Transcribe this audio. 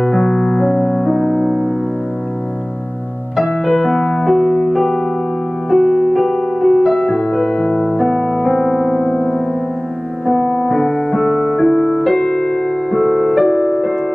(no speech)